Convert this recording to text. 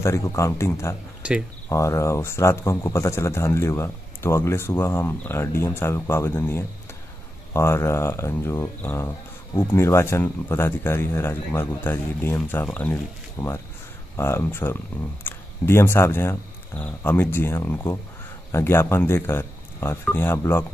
तारीख को काउंटिंग था और उस रात को हमको पता चला धांधली हुआ, तो अगले सुबह हम डीएम साहब को आवेदन दिए और जो उप निर्वाचन पदाधिकारी है राजकुमार गुप्ता जी, डीएम साहब अनिल कुमार, डीएम साहब जो हैं अमित जी हैं, उनको ज्ञापन देकर और फिर यहाँ ब्लॉक।